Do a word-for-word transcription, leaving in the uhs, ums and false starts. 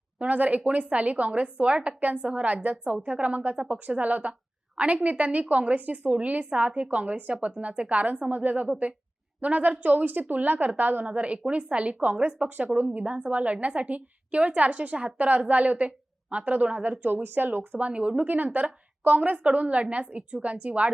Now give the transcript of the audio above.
दोन हजार एकोणीस साली काँग्रेस सोळा टक्क्यांसह राज्यात चौथ्या क्रमांकाचा पक्ष झाला होता. अनेक नेत्यांनी काँग्रेसची सोडलेली साथ हे काँग्रेसच्या पतनाचे कारण समजले जात होते. दोन हजार चोवीसची तुलना करता दोन हजार एकोणीस साली काँग्रेस पक्षाकडून विधानसभा लढण्यासाठी केवळ चारशे शहात्तर अर्ज आले होते. मात्र दोन हजार चोवीसच्या लोकसभा निवडणुकीनंतर काँग्रेसकडून लढण्यास इच्छुकांची वाढ.